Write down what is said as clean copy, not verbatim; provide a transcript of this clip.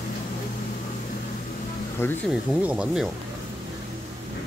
갈비찜이 종류가 많네요.